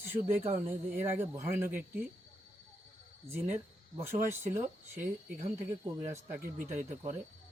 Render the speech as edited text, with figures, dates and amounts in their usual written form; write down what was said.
শুধু এই কারণে যে এর আগে ভয়ানক একটি জিনের বসবাস ছিল, সে এখান থেকে কবিরাজ তাকে বিতাড়িত করে।